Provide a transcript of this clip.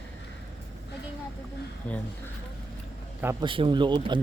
Lagay nga ito dun. Yan. Tapos yung loob, ang